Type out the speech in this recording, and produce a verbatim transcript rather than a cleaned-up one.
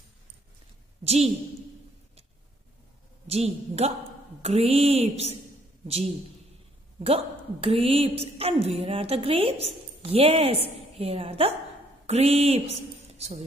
G. G. G. Grapes. G. G. Grapes. And where are the grapes? Yes, here are the grapes. So we